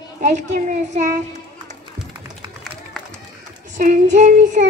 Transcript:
Welcome you, sir. Sanjay sir.